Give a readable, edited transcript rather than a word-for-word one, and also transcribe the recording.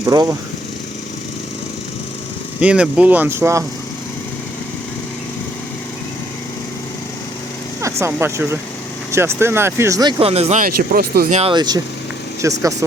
Брова. І не було аншлагу. Так само бачу вже. Частина афіш зникла, не знаю, чи просто зняли, чи скасували.